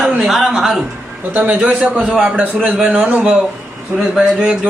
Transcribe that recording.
સારામાં સારું. તો તમે જોઈ શકો છો આપણા સુરેશભાઈનો અનુભવ. સુરેશભાઈ જો એક.